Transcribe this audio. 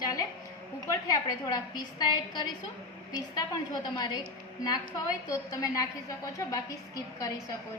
ચાલે. ઉપરથી આપણે થોડા પિસ્તા એડ કરીશું. પિસ્તા પણ જો તમારે નાખવા હોય તો તમે નાખી શકો છો, બાકી સ્કીપ કરી શકો.